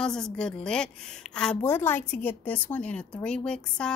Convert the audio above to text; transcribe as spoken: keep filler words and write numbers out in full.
Is good lit. I would like to get this one in a three wick size.